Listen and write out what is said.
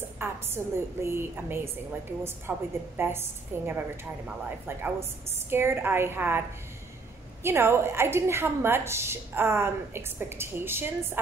Absolutely amazing. Like, it was probably the best thing I've ever tried in my life. Like, I was scared. I had, you know, I didn't have much expectations.